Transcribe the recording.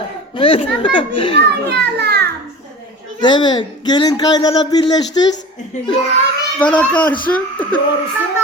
Evet. Değil mi? Gelin kaynana birleştiniz. Bana karşı. Doğrusu.